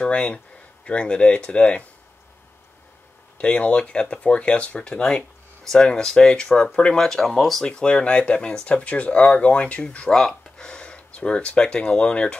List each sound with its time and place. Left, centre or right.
0.0 s speech: centre
3.3 s speech: left
7.2 s speech: centre
7.6 s speech: centre
10.0 s speech: centre